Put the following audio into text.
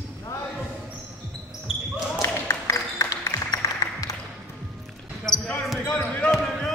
Nice. We got him, we got him, we got him.